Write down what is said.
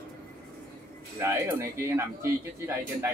Rễ đồ này kia nằm chi chít dưới đây, trên đây.